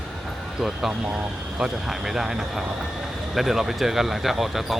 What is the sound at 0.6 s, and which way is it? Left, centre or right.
Speech, centre.